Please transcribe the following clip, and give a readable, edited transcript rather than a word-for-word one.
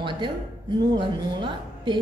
Model 00.